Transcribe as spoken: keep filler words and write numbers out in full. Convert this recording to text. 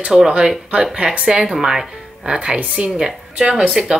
醋落去可以劈腥同埋誒提鮮嘅，將佢熄咗。